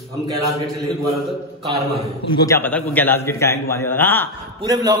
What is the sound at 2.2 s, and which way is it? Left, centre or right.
A man's voice, centre.